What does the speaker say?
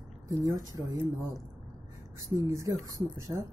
Dunyo chiroyi mol. Husningizga husn qo'shar.